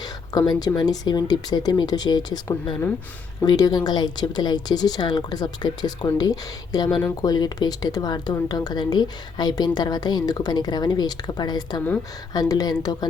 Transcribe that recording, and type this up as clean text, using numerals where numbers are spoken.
ఒక మంచి money saving tips అయితే మీతో షేర్ చేసుకుంటున్నాను. వీడియో కనుక లైక్ చెబితే లైక్ చేసి ఛానల్ కూడా సబ్స్క్రైబ్ చేసుకోండి. ఇలా మనం కోల్గేట్ పేస్ట్ అయితే వాడుతూ ఉంటాం కదండి. అయిపోయిన తర్వాత ఎందుకు పనికిరావని వేస్ట్గా పడేస్తాము. అందులో ఎంతో కొంత.